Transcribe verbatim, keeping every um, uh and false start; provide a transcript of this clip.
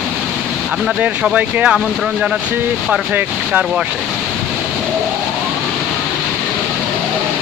আপনাদের সবাইকে আমন্ত্রণ জানাচ্ছি পারফেক্ট কার ওয়াশে।